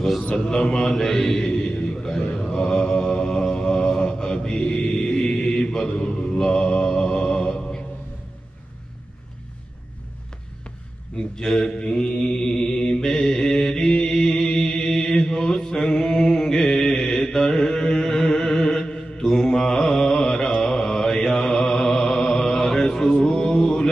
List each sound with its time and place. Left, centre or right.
0.5 s mantra: centre
11.3 s mantra: centre